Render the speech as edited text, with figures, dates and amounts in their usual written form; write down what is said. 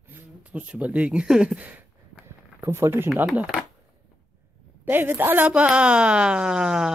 Jetzt muss ich überlegen. Kommt voll durcheinander. David Alaba!